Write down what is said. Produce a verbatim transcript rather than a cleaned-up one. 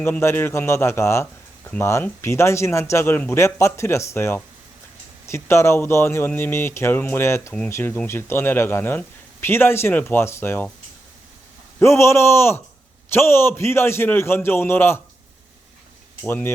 징검다리를 건너다가 그만 비단신 한 짝을 물에 빠뜨렸어요. 뒤따라오던 원님이 개울물에 둥실둥실 떠내려가는 비단신을 보았어요. 여봐라! 저 비단신을 건져오너라! 원님.